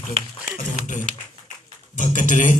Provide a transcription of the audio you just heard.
അതുകൊണ്ട് ബക്കറ്റിൽ.